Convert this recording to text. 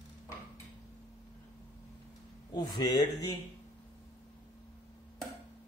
O verde.